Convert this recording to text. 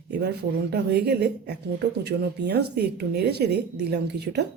এবার ফোড়নটা হয়ে গেলে এক মুঠো কুচনো পেঁয়াজ দিয়ে একটু নেড়ে চেড়ে দিলাম কিছুটা।